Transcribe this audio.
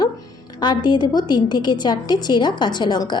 আর দিয়ে দেবো 3 থেকে 4টে চেরা কাঁচা লঙ্কা।